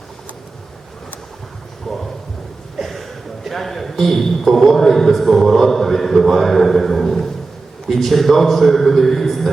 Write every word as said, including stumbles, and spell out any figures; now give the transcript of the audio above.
Школа. Навчання в ній поволі й безповоротно відпливає у минуле. І чим довшою буде відстань,